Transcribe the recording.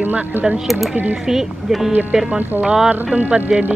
Internship di CDC, jadi peer counselor, sempat jadi